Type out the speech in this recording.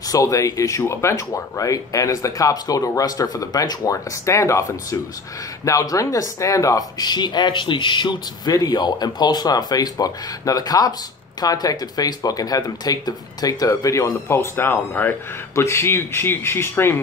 So they issue a bench warrant, right? And as the cops go to arrest her for the bench warrant, a standoff ensues. Now, during this standoff, she actually shoots video and posts it on Facebook. Now, the cops contacted Facebook and had them take the video and the post down, all right? But she streamed.